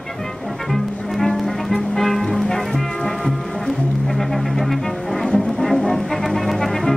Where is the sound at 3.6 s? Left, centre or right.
Centre.